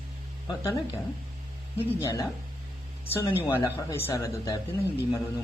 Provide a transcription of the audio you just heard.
O talaga? Hindi niya alam? So naniwala ka kay Sara Duterte na hindi marunong